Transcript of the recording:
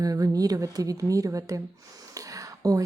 вимірювати, відмірювати. Ось.